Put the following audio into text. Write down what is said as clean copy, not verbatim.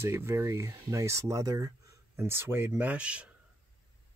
It's a very nice leather and suede mesh.